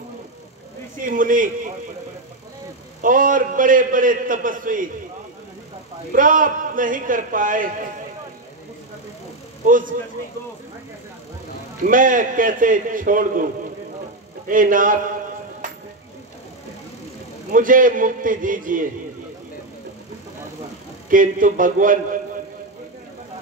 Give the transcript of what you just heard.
ऋषि मुनि और बड़े बड़े तपस्वी प्राप्त नहीं कर पाए, उस गति को मैं कैसे छोड़ दूं? हे नाथ, मुझे मुक्ति दीजिए। किंतु भगवान।